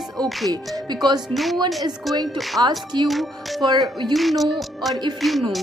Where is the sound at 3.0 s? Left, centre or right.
Centre.